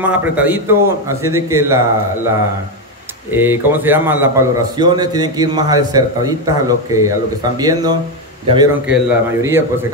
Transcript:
Más apretadito, así de que ¿cómo se llama? Las valoraciones tienen que ir más acertaditas a lo que están viendo. Ya vieron que la mayoría pues se